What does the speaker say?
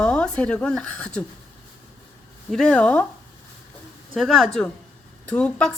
세력은 아주 이래요. 제가 아주 두 박스.